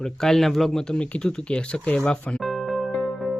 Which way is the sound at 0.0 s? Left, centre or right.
Centre.